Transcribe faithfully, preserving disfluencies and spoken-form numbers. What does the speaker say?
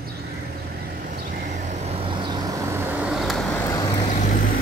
(no speech)